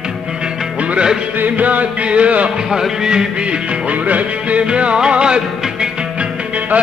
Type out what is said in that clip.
عمرك سمعت يا حبيبي، عمرك سمعت.